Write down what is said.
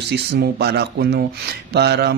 Mo para kuno para.